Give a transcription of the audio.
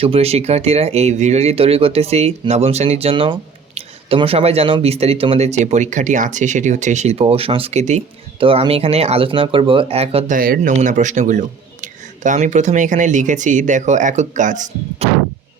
সুপ্রিয় শিক্ষার্থীরা, এই ভিডিওটি তৈরি করতেছি নবম শ্রেণীর জন্য। তোমরা সবাই জানো বিস্তারিত তোমাদের যে পরীক্ষাটি আছে সেটি হচ্ছে শিল্প ও সংস্কৃতি। তো আমি এখানে আলোচনা করব এক অধ্যায়ের নমুনা প্রশ্নগুলো। তো আমি প্রথমে এখানে লিখেছি, দেখো, একক কাজ।